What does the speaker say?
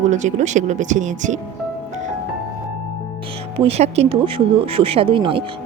যেগুলো সেগুলো বেছে নিয়েছি। পুঁই শাক কিন্তু শুধু সুস্বাদুই নয়,